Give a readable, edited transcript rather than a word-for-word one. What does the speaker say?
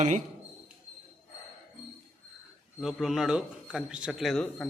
లోపల ఉన్నాడు, కనిపించట్లేదు.